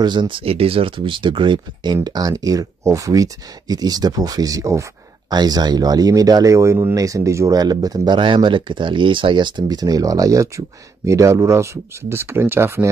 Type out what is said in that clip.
Represents a desert with the grape and an ear of wheat. It is the prophecy of Isaiah ይለዋል። ይህ ሜዳ ላይ የወይኑና የስንዴ ጆሮ ያለበትን በረሃ ያመለክታል። የኢሳያስ ትንቢት ነው ይለዋል። አያችሁ፣ ሜዳሉ ራሱ ስድስት ቅርንጫፍ ነው።